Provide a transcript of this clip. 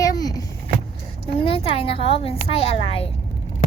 ม ยังไม่แน่ใจนะคะว่าเป็นไส้อะไร